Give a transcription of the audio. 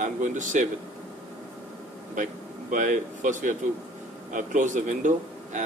I'm going to save it. By first we have to close the window.